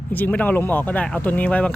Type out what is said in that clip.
จริงๆไม่ต้องเอาลมออกก็ได้ เอาตัวนี้ไว้บัง